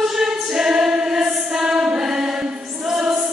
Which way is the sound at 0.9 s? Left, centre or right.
Centre.